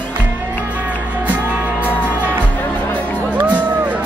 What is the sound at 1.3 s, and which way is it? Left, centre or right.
Music, right.